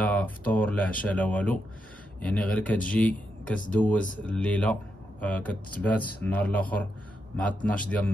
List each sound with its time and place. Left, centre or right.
0.0 s a man's voice: centre